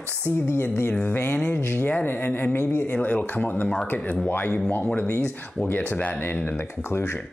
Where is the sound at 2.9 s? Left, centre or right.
Left.